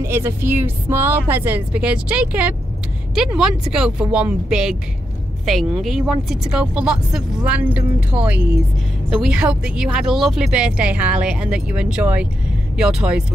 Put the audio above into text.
Is a few small presents because Jacob didn't want to go for one big thing. He wanted to go for lots of random toys. So we hope that you had a lovely birthday, Harley, and that you enjoy your toys from